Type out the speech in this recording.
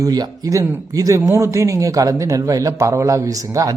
Urea இது மூணுத்தையும் நீங்கள் கலந்து நெல்வயலில் பரவலாக வீசுங்க.